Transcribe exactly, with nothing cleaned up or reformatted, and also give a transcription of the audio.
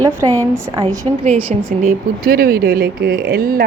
Hello friends, ഐശ്വൻ ക്രിയേഷൻസിന്റെ പുതിയൊരു വീഡിയോയിലേക്ക് എല്ലാ.